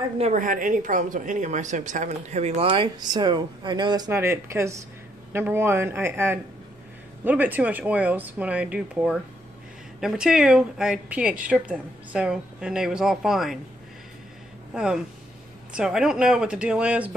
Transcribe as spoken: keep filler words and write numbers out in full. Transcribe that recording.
I've never had any problems with any of my soaps having heavy lye, so I know that's not it because, number one, I add a little bit too much oils when I do pour. Number two, I pH strip them, so, and they was all fine. Um, so I don't know what the deal is, but